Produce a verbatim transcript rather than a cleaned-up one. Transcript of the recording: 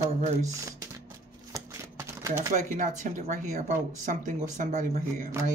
Reverse. Okay, I feel like you're not tempted right here about something or somebody right here, right?